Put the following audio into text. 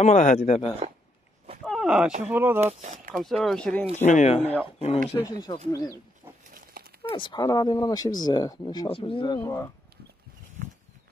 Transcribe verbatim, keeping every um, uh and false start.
عمرها هذه دابا؟ آه شوفوا la date خمسة وعشرين ثمانية. خمسة وعشرين شهر ثمانية. آه سبحان الله العظيم، راه ماشي بزاف. ماشي بزاف.